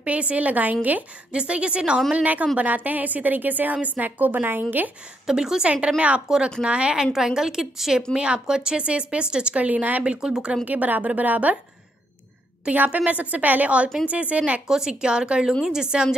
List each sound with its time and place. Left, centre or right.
0.0 s speech: right
1.3 s speech: right
2.1 s a woman's voice: right
5.2 s a woman's voice: centre
5.9 s speech: right
6.2 s a woman's voice: centre
7.1 s a woman's voice: centre; by 10.0 s right
10.0 s a woman's voice: centre
10.6 s a woman's voice: right
12.7 s speech: right
14.7 s a woman's voice: centre